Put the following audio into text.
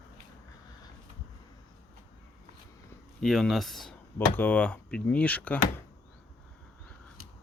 Є у нас бокова підніжка.